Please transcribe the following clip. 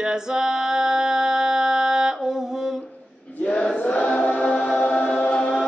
جزاؤهم.